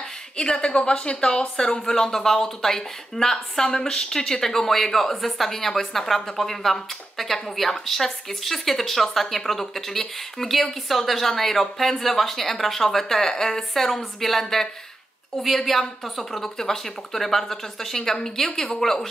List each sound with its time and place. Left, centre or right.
0.4 s a woman's voice: left
4.4 s speech: centre
15.4 s a woman's voice: centre
16.4 s speech: centre